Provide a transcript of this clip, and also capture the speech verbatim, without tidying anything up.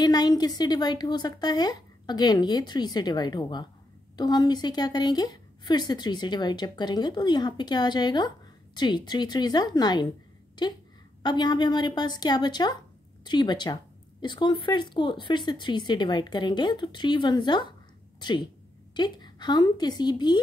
ये नाइन किससे डिवाइड हो सकता है? अगेन ये थ्री से डिवाइड होगा, तो हम इसे क्या करेंगे, फिर से थ्री से डिवाइड जब करेंगे तो यहाँ पे क्या आ जाएगा, three, three three ज़ा नाइन। ठीक, अब यहाँ पे हमारे पास क्या बचा, थ्री बचा। इसको हम फिर को फिर से थ्री से डिवाइड करेंगे तो थ्री वन ज़ा थ्री। ठीक, हम किसी भी।